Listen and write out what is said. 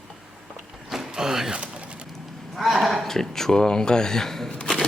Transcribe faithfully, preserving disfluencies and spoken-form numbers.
Chỉ chuông cái.